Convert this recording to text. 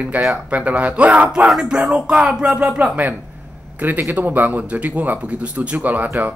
Kayak Pentela Head, wah apa nih brand lokal, bla bla bla. Men, kritik itu membangun. Jadi gue nggak begitu setuju kalau ada